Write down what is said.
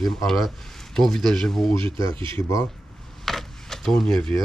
Wiem, ale to widać, że było użyte jakieś chyba. To nie wiem.